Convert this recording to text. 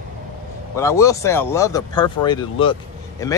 But I will say I love the perforated look. It